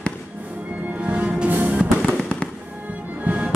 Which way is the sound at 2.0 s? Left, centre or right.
Centre.